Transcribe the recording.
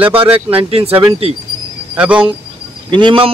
Labour Act 1970 এবং minimum.